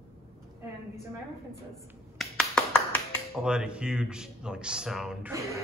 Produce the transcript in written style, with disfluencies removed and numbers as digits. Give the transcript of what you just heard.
And these are my references. I'll add a huge, like, sound.